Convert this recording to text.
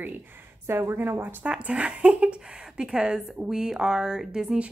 So we're gonna watch that tonight because we are Disney